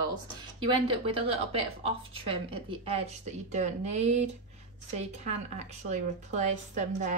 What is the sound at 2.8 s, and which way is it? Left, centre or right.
A woman's voice, centre.